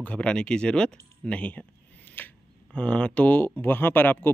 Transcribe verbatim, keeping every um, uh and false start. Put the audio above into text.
घबराने की ज़रूरत नहीं है। हाँ, तो वहाँ पर आपको।